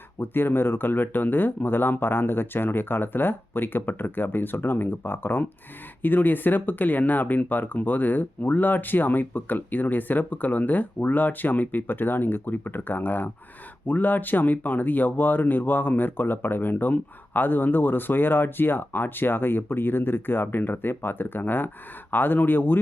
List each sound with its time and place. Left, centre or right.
0.2 s speech: left